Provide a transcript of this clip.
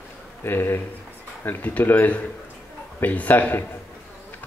El título es Paisaje.